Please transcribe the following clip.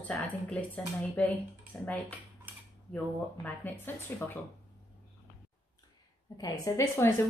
Adding glitter maybe. So make your magnet sensory bottle. Okay, so this one is a